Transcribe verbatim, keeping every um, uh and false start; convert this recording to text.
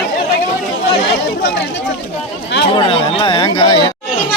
ನೋಡ್ರಿ ಅವೆಲ್ಲ ಹೆಂಗ.